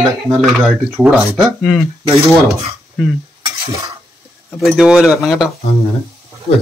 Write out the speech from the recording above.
നല്ല ഇതായിട്ട് ചൂടായിട്ട് ഇതുപോലെ വരണം. അപ്പൊ ഇതുപോലെ വരണം കേട്ടോ. അങ്ങനെ.